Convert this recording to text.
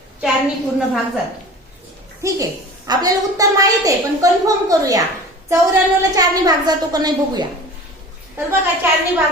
चारनी पूर्ण भाग जातो. ठीक आहे, आपल्याला उत्तर माहित आहे, पण कन्फर्म करूया. 94ला चारनी भाग जातो का नाही बघूया. तर बघा, चारनी भाग.